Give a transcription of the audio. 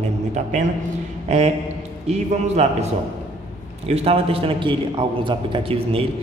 Muito a pena. E vamos lá, pessoal. Eu estava testando aqui alguns aplicativos nele.